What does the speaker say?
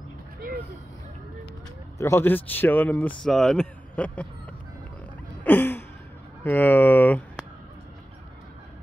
They're all just chilling in the sun. Oh.